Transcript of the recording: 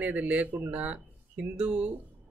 అనేది లేకుండా హిందూ.